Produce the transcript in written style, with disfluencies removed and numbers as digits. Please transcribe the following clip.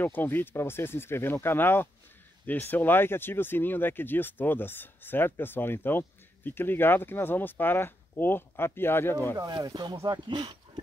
O convite para você se inscrever no canal, deixe seu like, ative o sininho, né, que diz todas, certo, pessoal? Então, fique ligado que nós vamos para o apiário agora. Galera, estamos aqui.